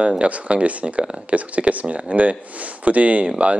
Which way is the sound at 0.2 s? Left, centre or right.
Right.